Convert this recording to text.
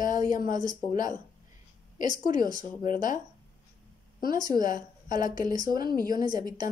Cada día más despoblado. Es curioso, ¿verdad? Una ciudad a la que le sobran millones de habitantes.